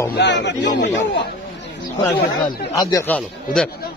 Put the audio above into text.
اللهم بارك اللهم بارك. عدي يا خالو وده.